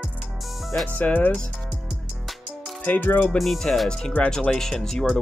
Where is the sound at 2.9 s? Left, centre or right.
Left.